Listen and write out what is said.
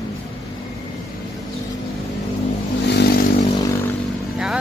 Trời.